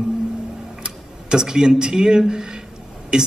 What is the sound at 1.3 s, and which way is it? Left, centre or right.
A man's voice, right.